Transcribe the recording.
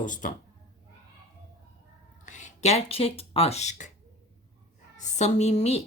Dostum. Gerçek aşk, samimi.